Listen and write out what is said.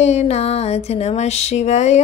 નાથ નમઃ શિવાય.